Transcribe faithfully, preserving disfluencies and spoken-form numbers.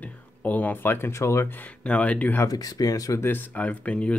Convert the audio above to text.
All-in-one flight controller. Now I do have experience with this. I've been using